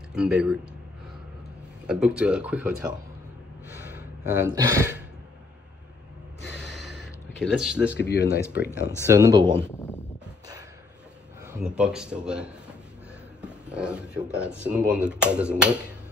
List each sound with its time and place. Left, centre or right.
0.1 s speech: centre
1.9 s speech: centre
6.5 s a sound: centre
8.0 s speech: left
9.0 s speech: centre
9.6 s speech: centre
11.4 s speech: centre